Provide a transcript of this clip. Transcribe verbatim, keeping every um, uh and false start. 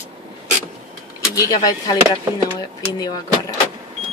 E Giga vai calibrar pneu, pneu agora.